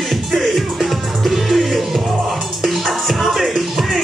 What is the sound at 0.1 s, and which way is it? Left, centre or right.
Music, centre.